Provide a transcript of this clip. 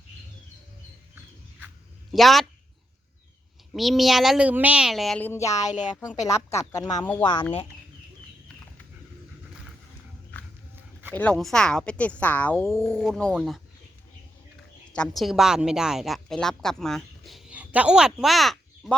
ยอด มีเมียแล้วลืมแม่เลยลืมยายเลยเพิ่งไปรับกลับกันมาเมื่อวานเนี้ย ไปหลงสาวไปติดสาวโน่นนะ จำชื่อบ้านไม่ได้ละไปรับกลับมา จะอวดว่า